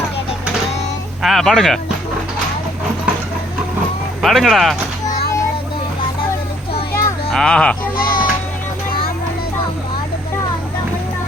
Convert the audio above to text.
ஆ, பாடுங்க பாடுங்கடா. ஆஹா.